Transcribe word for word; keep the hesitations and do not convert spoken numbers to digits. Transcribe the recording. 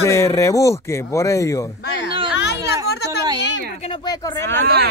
Se rebusque por ellos. Ay, la gorda también, porque no puede correr.